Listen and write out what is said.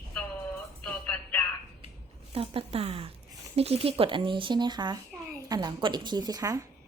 ตอปะตาก ตอประตากเมื่อกี้พี่กดอันนี้ใช่ไหมคะ ใช่ อ่ะหลังกดอีกทีสิคะ